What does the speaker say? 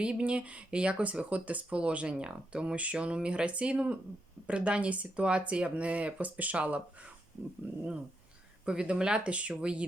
І якось виходити з положення, тому що, ну, міграційну при даній ситуації я б не поспішала б, ну, повідомляти, що ви їдете.